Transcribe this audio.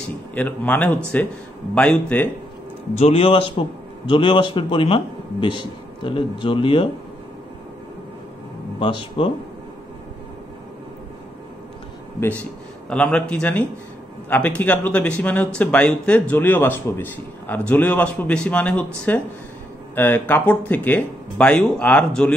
এর মানে হচ্ছে বায়ুতে জলীয় বাষ্পের পরিমাণ বেশি। তাহলে জলীয় বাষ্প বেশি। তাহলে আমরা কি জানি, আপেক্ষিক আর্দ্রতা বেশি মানে হচ্ছে বায়ুতে জলীয় বাষ্প বেশি, আর জলীয় বাষ্প বেশি মানে হচ্ছে কাপড় থেকে বায়ু আর জলীয়।